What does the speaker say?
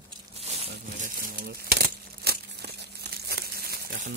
Nə qəşəng olur. Yaxından.